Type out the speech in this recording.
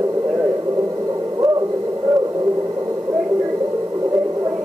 Area. 1, 2, picture.